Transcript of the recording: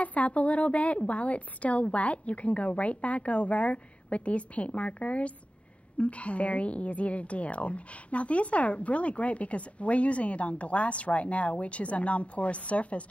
Mess up a little bit while it's still wet, you can go right back over with these paint markers. Okay. Very easy to do. Now these are really great because we're using it on glass right now, which is a non-porous surface.